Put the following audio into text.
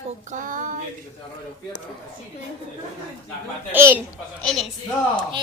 Él. Él es.